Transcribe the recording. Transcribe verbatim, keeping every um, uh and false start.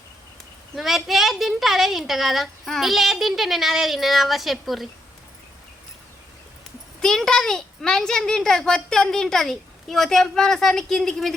నువ్వైతే ఏది తింటే అదే తింటా కదా. ఆ. వీళ్ళు ఏది తింటే నేను అదే తిన్నాను అవ్వ చెప్పుర్రి. తింటది, మంచిగా తింటది, పొత్తి తింటది. ఇగో తెంపు మనసాన్ని కిందికి మీదికి.